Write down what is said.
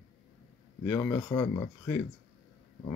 ליום אחד, מפחיד.